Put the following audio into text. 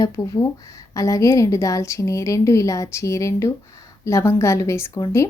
పువ్వు, అలాగే 2 దాల్చిని, 2 ఇలాచి, 2 లవంగాలు వేసుకోండి.